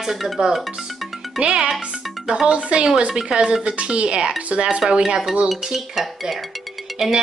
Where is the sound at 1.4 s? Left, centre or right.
Right.